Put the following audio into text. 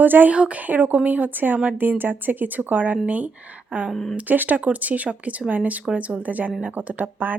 তো যাই হোক, এরকমই হচ্ছে আমার দিন যাচ্ছে, কিছু করার নেই। চেষ্টা করছি সব কিছু ম্যানেজ করে চলতে, জানি না কতটা পারি।